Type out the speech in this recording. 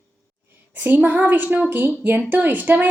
శ్రీ మహావిష్ణువుకి ఎంతో ఇష్టమైన.